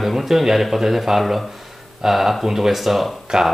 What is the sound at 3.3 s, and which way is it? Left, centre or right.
Speech, centre.